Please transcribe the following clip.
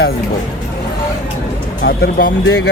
আসবো। হাতের বাম দিয়ে।